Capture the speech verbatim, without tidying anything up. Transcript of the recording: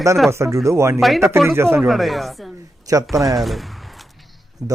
దానికి వస్తాడు చూడు, వాడిని ఎట్ట ఫినిష్ చేస్తాను చూడండి. చెత్తనాయాలు.